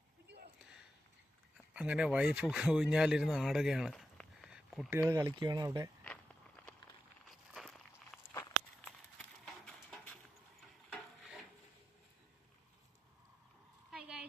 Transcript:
അങ്ങനെ വൈഫ് ഊഞ്ഞാലിരുന്ന് ആടുകയാണ്. കുട്ടികൾ കളിക്കുകയാണ് അവിടെ.